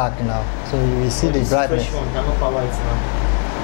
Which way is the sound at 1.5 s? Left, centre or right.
Left.